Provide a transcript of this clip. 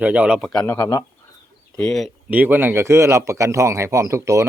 เจ้ารับประกันเนาะครับเนาะ ที่ดีกว่านั้นก็คือรับประกันท้องให้พร้อมทุกตัว